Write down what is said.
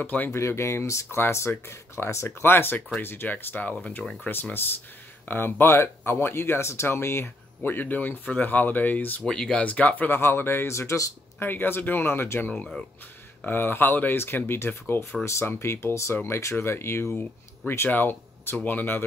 Playing video games, classic, classic, classic Krazy Jack style of enjoying Christmas. But I want you guys to tell me what you're doing for the holidays, what you guys got for the holidays, or just how you guys are doing on a general note. Holidays can be difficult for some people, so make sure that you reach out to one another.